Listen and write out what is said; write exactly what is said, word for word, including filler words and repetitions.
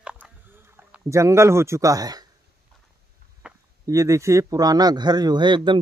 जंगल हो चुका है। ये देखिए पुराना घर जो है एकदम।